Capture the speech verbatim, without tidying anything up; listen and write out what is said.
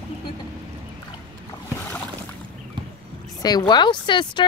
Say, whoa, sister.